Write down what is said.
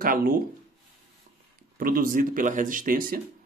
Calor produzido pela resistência.